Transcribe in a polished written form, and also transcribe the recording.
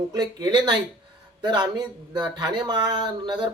मोकळे केले नाहीत तर आम्ही ठाणे महानगर.